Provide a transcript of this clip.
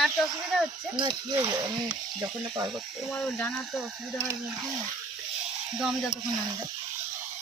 আর তো অসুবিধা হচ্ছে? না, ঠিক আছে, আমি যখন না পারবো। তোমার ডানা তো অসুবিধা হয়। হ্যাঁ, আমি যতক্ষণ ডানা।